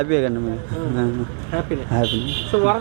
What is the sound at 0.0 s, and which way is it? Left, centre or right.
Speech, right.